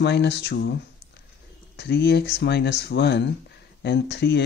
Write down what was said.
Minus 2, 3x minus 1 and 3x.